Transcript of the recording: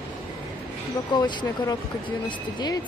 Упаковочная коробка 99.